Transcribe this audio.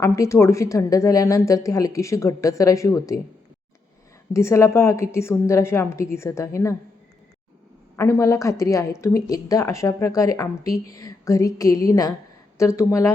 आमटी थोडीशी थंड झाल्यानंतर ती हलकीशी घट्टसर अशी होते. दिसायला पहा किती सुंदर अशी आमटी दिसत आहे ना. आणि मला खात्री आहे तुम्ही एकदा अशा प्रकारे आमटी घरी केली ना तर तुम्हाला.